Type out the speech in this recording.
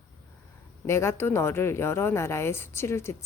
내가 또 너를 여러 나라의 수치를 듣지.